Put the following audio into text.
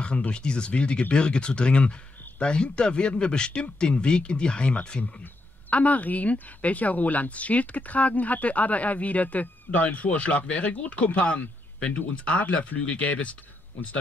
Durch dieses wilde Gebirge zu dringen. Dahinter werden wir bestimmt den Weg in die Heimat finden. Amarin, welcher Rolands Schild getragen hatte, aber erwiderte: Dein Vorschlag wäre gut, Kumpan, wenn du uns Adlerflügel gäbest, uns